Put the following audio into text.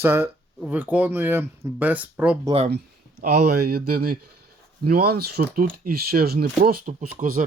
Все виконує без проблем. Але єдиний нюанс, що тут іще ж не просто.